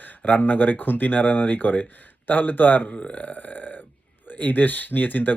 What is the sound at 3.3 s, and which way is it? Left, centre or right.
Speech, left.